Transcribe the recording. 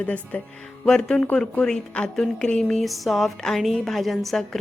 जबरदस्त आहे. वरतून कुरकुरीत, आतून क्रीमी, सॉफ्ट आणि भाज्यांचा.